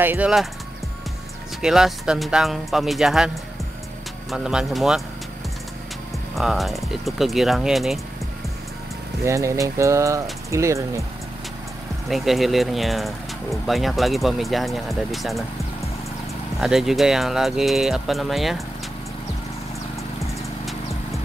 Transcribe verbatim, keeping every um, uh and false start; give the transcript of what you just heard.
Itulah sekilas tentang Pamijahan, teman-teman semua. Ah, itu ke girangnya nih. Dan ini ke hilir nih. Ini ke hilirnya. Uh, banyak lagi pamijahan yang ada di sana. Ada juga yang lagi apa namanya?